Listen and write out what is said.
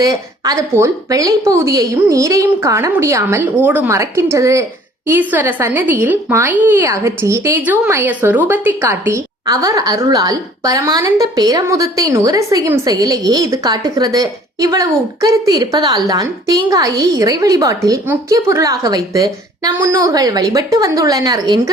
அதுபோல் வெள்ளை பகுதியையும் நீரையும் காண முடியாமல் ஓடு மறக்கின்றது. ஈஸ்வர சன்னதியில் மாயையை அகற்றி தேஜோமய சொரூபத்தை காட்டி அவர் அருளால் பரமானந்த பேரமுதத்தை நுகர செய்யும் செயலையே இது காட்டுகிறது. இவ்வளவு உட்கருத்து இருப்பதால் தான் தேங்காயை இறை வழிபாட்டில் முக்கிய பொருளாக வைத்து நம் முன்னோர்கள் வழிபட்டு வந்துள்ளனர்.